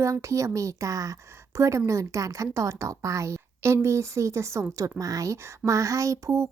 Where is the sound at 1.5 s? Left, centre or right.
Right.